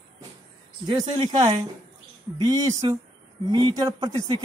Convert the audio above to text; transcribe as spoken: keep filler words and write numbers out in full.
जैसे लिखा है बीस मीटर प्रति सेकंड।